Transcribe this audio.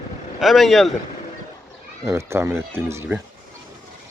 Hemen geldim. Evet, tahmin ettiğimiz gibi.